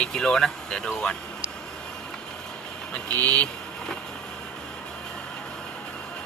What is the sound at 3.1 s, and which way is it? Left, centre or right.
Speech, left.